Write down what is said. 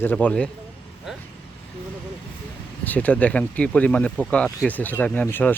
যেটা বলে, সেটা দেখেন কি পরিমাণে পোকা আটকেছে, সেটা আমি সরাসরি।